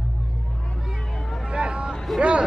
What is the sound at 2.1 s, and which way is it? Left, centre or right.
Vehicle, centre.